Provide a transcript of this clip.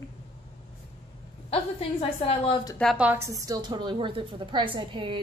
Of the things I said I loved, that box is still totally worth it for the price I paid.